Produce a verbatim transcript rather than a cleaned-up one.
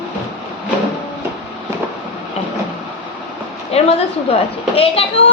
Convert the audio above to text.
এর মধ্যে সুতো আছে, এটাকেও।